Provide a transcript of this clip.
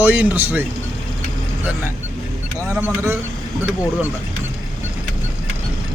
Industry തന്നെ. നേരം വന്നിട്ട് ഒരു ബോർഡ് കണ്ട.